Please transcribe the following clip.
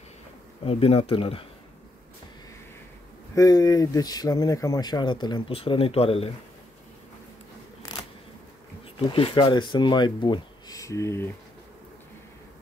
Albina tânără. Hei, deci la mine cam așa arată, le-am pus hrănitoarele. Stuchii care sunt mai buni și